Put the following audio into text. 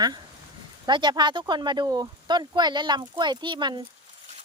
เราจะพาทุกคนมาดูต้นกล้วยและลำกล้วยที่มัน